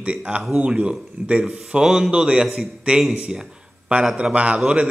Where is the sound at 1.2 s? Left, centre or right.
Right.